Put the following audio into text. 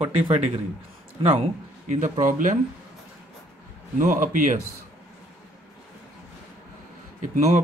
45 degree. Now in the problem no appears. If no